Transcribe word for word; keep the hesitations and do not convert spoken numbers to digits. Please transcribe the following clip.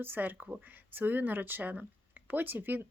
Церкву, свою наречену. Потім він.